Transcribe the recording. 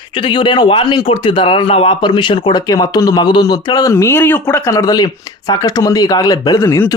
ಜೊತೆಗೆ ಇವರೇನೋ ವಾರ್ನಿಂಗ್ ಕೊಡ್ತಿದ್ದಾರಲ್ಲ, ನಾವು ಆ ಪರ್ಮಿಷನ್ ಕೊಡೋಕ್ಕೆ ಮತ್ತೊಂದು ಮಗದೊಂದು ಅಂತ ಹೇಳಿ, ಅದನ್ನು ಮೀರಿಯೂ ಕೂಡ ಕನ್ನಡದಲ್ಲಿ ಸಾಕಷ್ಟು ಮಂದಿ ಈಗಾಗಲೇ ಬೆಳೆದು ನಿಂತು.